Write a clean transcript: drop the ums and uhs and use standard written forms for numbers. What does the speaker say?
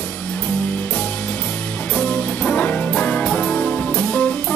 (no speech)